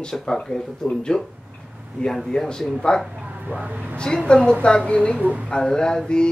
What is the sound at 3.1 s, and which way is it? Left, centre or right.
Speech, right.